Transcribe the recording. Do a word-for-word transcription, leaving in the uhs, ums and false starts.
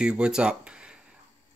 What's up?